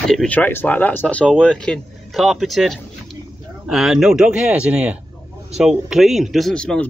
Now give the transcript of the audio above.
It retracts like that, so that's all working. Carpeted. No dog hairs in here. So clean, doesn't smell of